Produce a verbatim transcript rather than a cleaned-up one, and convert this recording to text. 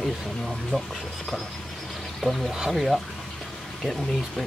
It's an obnoxious colour. But I'm going to hurry up, get all these bits.